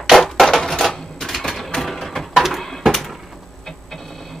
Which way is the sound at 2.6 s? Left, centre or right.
Centre.